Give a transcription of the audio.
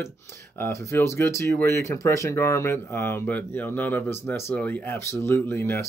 If it feels good to you, wear your compression garment, but you know, none of it's necessarily absolutely necessary.